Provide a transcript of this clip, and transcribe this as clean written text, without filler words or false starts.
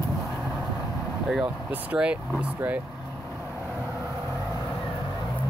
There you go. Just straight, just straight.